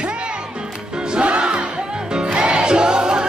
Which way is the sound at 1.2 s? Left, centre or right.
Right.